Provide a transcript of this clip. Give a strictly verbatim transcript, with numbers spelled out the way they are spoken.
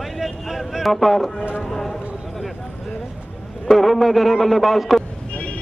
यहाँ पर कोई रूम में दे रहे बल्लेबाज को।